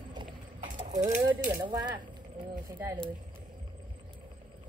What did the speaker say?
เออเดือดแล้วว่า เออใช้ได้เลย